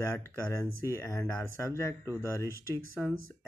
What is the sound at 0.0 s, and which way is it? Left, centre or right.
Speech, left.